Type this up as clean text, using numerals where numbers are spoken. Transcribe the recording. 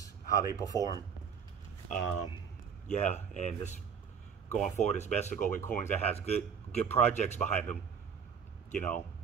How they perform. Yeah, and just going forward, it's best to go with coins that has good projects behind them, you know.